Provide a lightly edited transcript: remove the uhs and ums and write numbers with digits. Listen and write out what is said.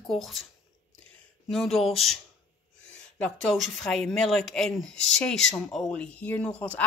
Gekocht. Noedels, lactosevrije melk en sesamolie. Hier nog wat.